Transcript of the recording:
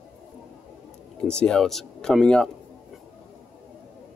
You can see how it's coming up.